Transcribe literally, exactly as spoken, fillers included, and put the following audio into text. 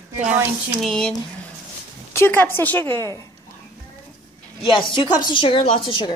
You're going to need two cups of sugar. Yes, two cups of sugar, lots of sugar.